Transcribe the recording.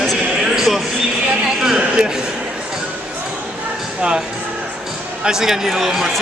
Cool. Yeah. I just think I need a little more.